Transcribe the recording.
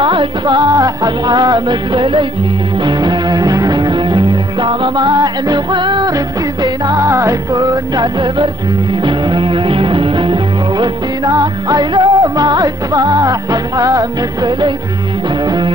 ጽባሕ ኣብ ሓመድ በለይቲ። ንሰማማዕ ንቕርብ ግዜና ኣይኮና ነበርቲ። ወዲና ኣይሎማይ ጽባሕ ኣብ ሓመድ በለይቲ።